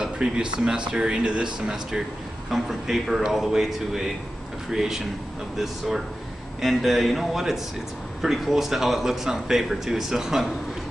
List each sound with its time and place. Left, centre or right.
0.0 s speech: centre
2.5 s speech: centre